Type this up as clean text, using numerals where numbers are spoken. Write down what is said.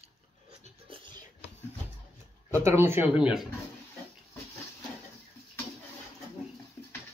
To teraz musimy wymieszać.